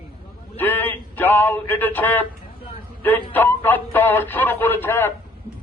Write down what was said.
যেই জাল এঁটেছে, যেই চক্রান্ত শুরু করেছে।